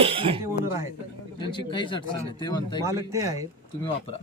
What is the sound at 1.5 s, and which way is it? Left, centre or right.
A man's voice, centre.